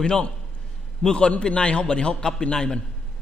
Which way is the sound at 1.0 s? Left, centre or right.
Left.